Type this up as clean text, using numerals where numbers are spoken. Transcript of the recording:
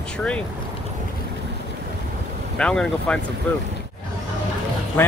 Tree. Now I'm gonna go find some food.